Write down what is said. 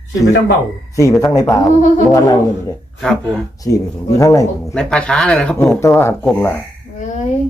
ชี้ไปทางเบ้า ชี้ไปทางในป่า เพราะว่านั่งอยู่นี่เด้ ครับผม ชี้ไปอยู่ทางใน ในป่าช้าเลยนะครับ เออ แต่ว่าหันก้มหน้า เว้ย